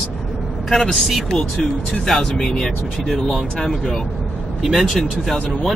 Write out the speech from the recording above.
Kind of a sequel to 2000 Maniacs, which he did a long time ago. He mentioned 2001.